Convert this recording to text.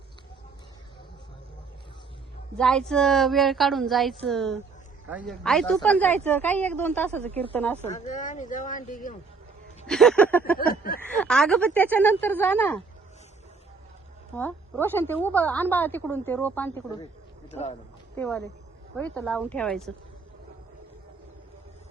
जायचं, वेळ काढून जायचं. आई, तू पण जायचं. काही एक दोन तासाचं कीर्तन असेल. अगं, आम्ही जाऊ अंडी घेऊन. अगं, पण त्याच्यानंतर जा ना. हा रोशन, ते उभं आण बाळा तिकडून, ते रोप आण तिकडून. ते वाले होय, तर लावून ठेवायचं.